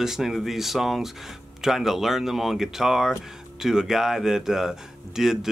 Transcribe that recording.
Listening to these songs, trying to learn them on guitar, to a guy that did